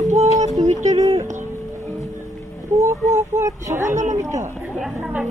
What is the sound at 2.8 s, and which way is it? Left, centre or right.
Speech, right.